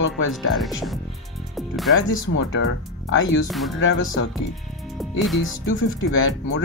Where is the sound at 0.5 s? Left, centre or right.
Centre.